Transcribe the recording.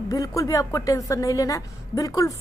बिल्कुल भी आपको टेंशन नहीं लेना है, बिल्कुल।